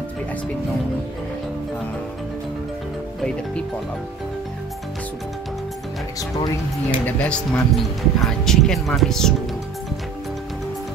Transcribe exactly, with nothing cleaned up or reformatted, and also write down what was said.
Has been known uh, by the people of Cebu. We are exploring here the best mami, uh, chicken mami soup.